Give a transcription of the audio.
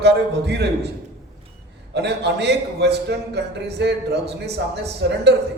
પ્રકારે વધી રહ્યું છે અને અનેક વેસ્ટર્ન કન્ટ્રીઝે ડ્રગ્સની સામે સરેન્ડર થઈ.